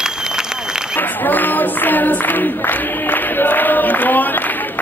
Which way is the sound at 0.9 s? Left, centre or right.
Left.